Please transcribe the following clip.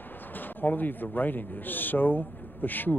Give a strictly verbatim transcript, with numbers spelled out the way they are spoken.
The quality of the writing is so assured.